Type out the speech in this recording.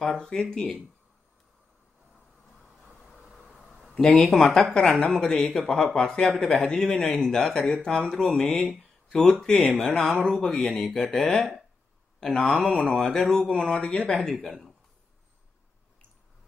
ස්පර්ශය තියෙන්නේ. දැන් ඒක මතක් කරන්නම්, මොකද ඒක පස්සේ අපිට පැහැදිලි වෙන හින්දා සැරියුත් හාමුදුරුවෝ මේ සූත්‍රයේම නාම රූප කියන එකට නාම මොනවද රූප මොනවද කියලා පැහැදිලි කරනවා.